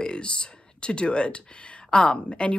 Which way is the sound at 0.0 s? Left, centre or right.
Left.